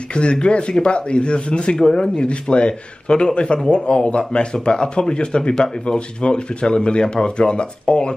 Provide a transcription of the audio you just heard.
Because the great thing about these is there's nothing going on in your display. So I don't know if I'd want all that mess about. I'd probably just have my battery voltage, voltage per cell and milliamp hours drawn. That's all I'd